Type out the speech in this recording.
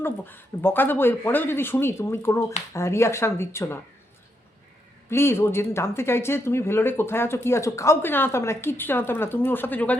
বকা দেবো এরপরেও যদি শুনি তুমি কোনো রিয়াকশান দিচ্ছ না। প্লিজ, ও যেদিন জানতে চাইছে তুমি ভেলোরে কোথায় আছো, কী আছো, কাউকে জানাতে হবে না, কিচ্ছু জানাতে হবে না, তুমি ওর সাথে যোগাযোগ।